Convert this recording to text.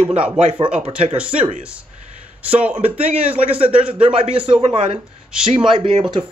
Will not wife her up or take her serious. So the thing is, like I said, there might be a silver lining. She might be able to